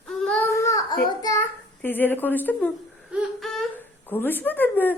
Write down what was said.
Mama orada. Teyzeyle konuştun mu? Konuşmadın mı?